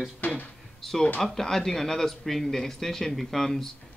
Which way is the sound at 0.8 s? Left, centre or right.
Centre.